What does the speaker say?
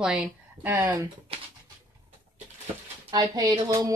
Plain. I paid a little more.